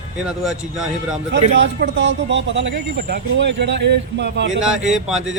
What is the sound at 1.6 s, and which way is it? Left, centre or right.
Speech, right.